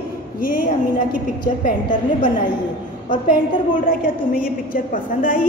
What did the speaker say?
ये अमीना की picture painter ने बनाई है। और पेंटर बोल रहा है क्या तुम्हें ये पिक्चर पसंद आई?